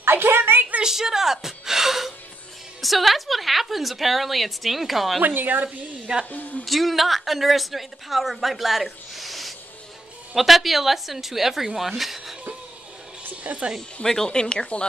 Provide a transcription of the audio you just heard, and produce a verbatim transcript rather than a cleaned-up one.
I can't make this shit up! So that's what happens apparently at SteamCon. When you gotta pee, you got. Do not underestimate the power of my bladder. Let that be a lesson to everyone. As I wiggle in here, hold up.